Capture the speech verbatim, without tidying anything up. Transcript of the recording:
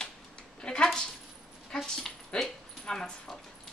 Get a catch. Catch. Wait, Mama's fault.